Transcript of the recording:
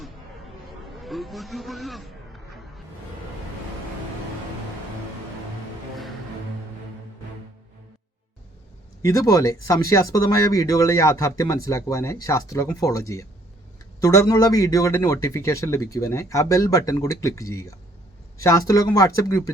ഇതുപോലെ സംശയാസ്പദമായ വീഡിയോകളുടെ യാഥാർത്ഥ്യം മനസ്സിലാക്കുവാനായി ശാസ്ത്രലോകം ഫോളോ ചെയ്യാം. തുടർന്നുള്ള വീഡിയോകളുടെ നോട്ടിഫിക്കേഷൻ ലഭിക്കുവാനായി ആ ബെൽ ബട്ടൺ കൂടി ക്ലിക്ക് ചെയ്യുക. ശാസ്ത്രലോകം വാട്സപ്പ് ഗ്രൂപ്പിൽ.